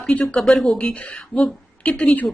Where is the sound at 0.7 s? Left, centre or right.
Centre.